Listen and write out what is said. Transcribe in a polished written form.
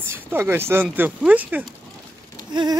Tá gostando do teu Fusca?